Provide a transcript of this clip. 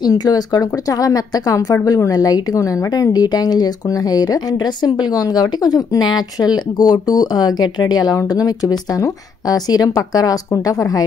ఇంట్లో వేసుకోవడం కూడా చాలా మెత్త కంఫర్టబుల్గా ఉన్నాయి, లైట్గా ఉన్నాయి అనమాట. అండ్ డీటాంగిల్ చేసుకున్న hair and dress సింపుల్గా ఉంది కాబట్టి కొంచెం natural go to get ready ఎలా ఉంటుందో మీకు చూపిస్తాను. సీరం పక్కా రాసుకుంటా ఫర్.